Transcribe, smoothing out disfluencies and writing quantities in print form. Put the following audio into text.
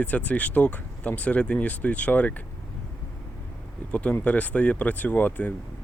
Цей шток, там всередині стоїть шарик, і потім він перестає працювати.